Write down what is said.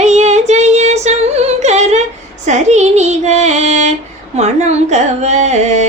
ஜெய ஜெய சங்கர சரிநிகர் மனம் கவர்.